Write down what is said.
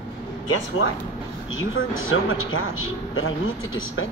Guess what? You've earned so much cash that I need to dispense.